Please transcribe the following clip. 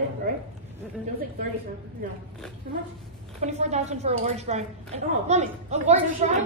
Right? It was like 30 something. No. How much? 24,000 for a large fry. And oh, mommy, a large fry.